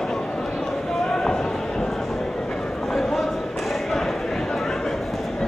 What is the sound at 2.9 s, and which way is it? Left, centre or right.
Clip-clop, centre.